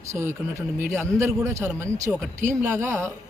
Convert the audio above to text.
So ఇక్కడ ఉన్నటువంటి media అందరూ కూడా చాలా మంచి ఒక టీం లాగా.